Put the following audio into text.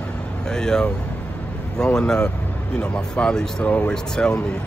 Hey yo, growing up, you know, my father used to always tell me.